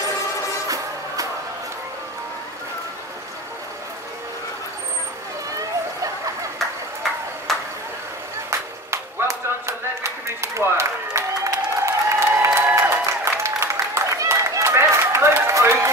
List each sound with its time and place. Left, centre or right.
7.5 s a sound: centre
8.5 s clapping: right
10.2 s applause: right
13.9 s run: right